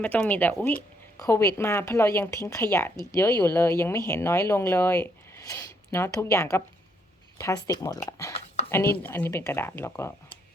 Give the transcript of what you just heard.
ไม่ต้องมีแต่อุ๊ยโควิดมาเพราะเรายังทิ้งขยะเยอะอยู่เลย ยังไม่เห็นน้อยลงเลย เนาะทุกอย่างก็ พลาสติกหมดละ อันนี้เป็นกระดาษแล้วก็